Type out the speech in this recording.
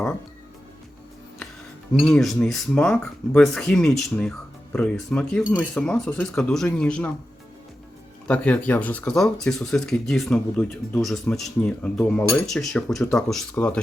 Ніжний смак, без хімічних присмаків. Ну і сама сосиска дуже ніжна. Так як я вже сказав, ці сосиски дійсно будуть дуже смачні до малечі. Ще хочу також сказати,